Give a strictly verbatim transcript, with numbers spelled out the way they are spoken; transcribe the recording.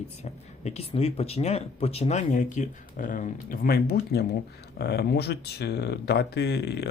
Якісь нові починання, які в майбутньому можуть дати.